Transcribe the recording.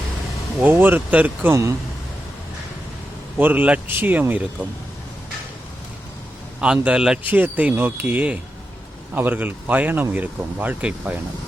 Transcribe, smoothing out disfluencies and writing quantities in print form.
ஒவ்வொருத்தருக்கும் ஒரு லட்சியம் இருக்கும். அந்த லட்சியத்தை நோக்கியே அவர்கள் பயணம் இருக்கும், வாழ்க்கை பயணம்.